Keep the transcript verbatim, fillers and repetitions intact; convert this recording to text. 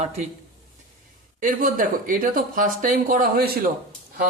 ঠিক। এরপর দেখো, এটা তো ফার্স্ট টাইম করা হয়েছিল। হ্যাঁ।